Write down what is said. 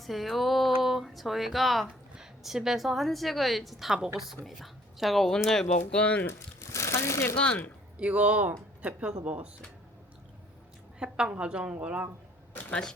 안녕하세요. 저희가 집에서 한식을 이제 다 먹었습니다. 제가 오늘 먹은 한식은 이거 데펴서 먹었어요. 햇반 가져온 거랑 맛있게.